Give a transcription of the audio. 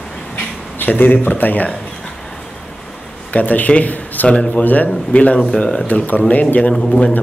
Saya titip pertanyaan. Kata Syekh Shalih Fauzan, bilang ke Dzulqarnain jangan hubungan.